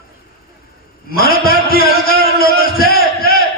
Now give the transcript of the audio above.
మన పార్టీ అధికారంలోకి వస్తే.